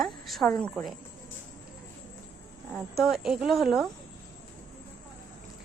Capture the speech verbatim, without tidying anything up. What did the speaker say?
স্মরণ করে। তো এগুলো হলো।